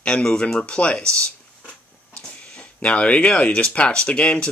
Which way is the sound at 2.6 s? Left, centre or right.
Left.